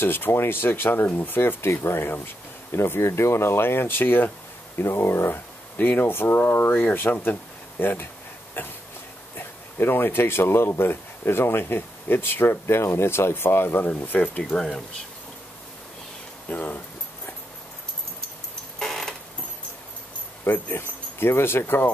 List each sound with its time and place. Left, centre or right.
0.0 s speech: left
4.7 s speech: left
5.3 s speech: left
13.8 s speech: left
16.4 s speech: left
18.8 s a sound: centre
20.4 s speech: left